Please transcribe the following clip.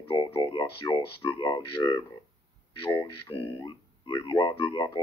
Dans la science de l'algèbre. George Boole, les lois de la